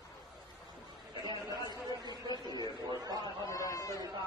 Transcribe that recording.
Again, tonight's 50-50 is worth 535.